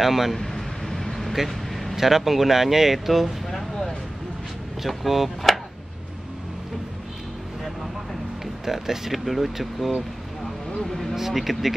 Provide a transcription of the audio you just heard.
Aman. Oke, cara penggunaannya yaitu cukup kita tes strip dulu, cukup sedikit-sedikit.